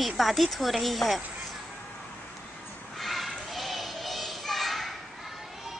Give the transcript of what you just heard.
बाधित हो रही है।